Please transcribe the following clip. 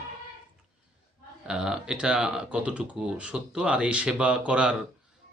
এটা কতটুকু সত্য? আর এই সেবা করার